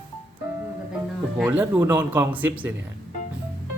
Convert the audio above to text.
มันก็ไปนอน โอ้โห แล้วดูนอนกองซิปสิเนี่ย